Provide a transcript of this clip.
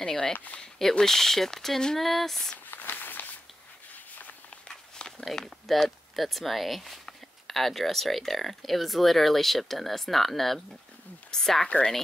Anyway, it was shipped in this. Like that's my address right there. It was literally shipped in this, not in a sack or anything.